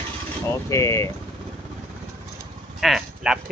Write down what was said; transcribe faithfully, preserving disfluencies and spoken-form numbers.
โอเค อ่ะ รับ